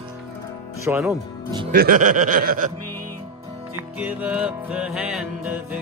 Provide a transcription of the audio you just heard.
Shine on. Me to give up the hand of the